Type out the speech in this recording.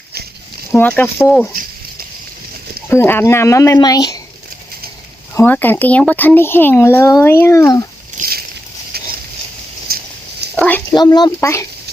หัวกะฟู เพิ่งอาบน้ำมาใหม่ๆ หัวกันก็ยังบ่ทันได้แห้งเลยอ่ะ โอ้ยล้มๆ ไป